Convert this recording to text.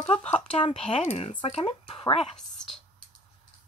Proper pop down pens. Like, I'm impressed.